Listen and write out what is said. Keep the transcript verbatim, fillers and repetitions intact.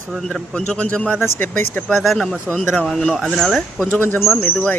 சுதந்திரம் கொஞ்சம் கொஞ்சமாக தான், ஸ்டெப் பை ஸ்டெப்பாக தான் நம்ம சுதந்திரம் வாங்கணும். அதனால கொஞ்சம் கொஞ்சமாக மெதுவாக.